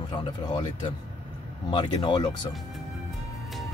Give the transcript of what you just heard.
För att ha lite marginal också.